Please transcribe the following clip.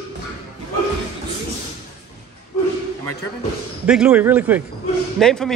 Am I tripping? Big Louie, really quick. Name for me.